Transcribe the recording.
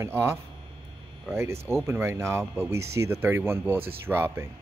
Off, right? It's open right now, but we see the 31 volts is dropping.